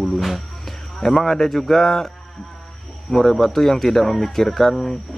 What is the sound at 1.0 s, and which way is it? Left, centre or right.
Speech, centre.